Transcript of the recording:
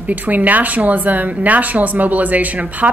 Between nationalism, nationalist mobilization, and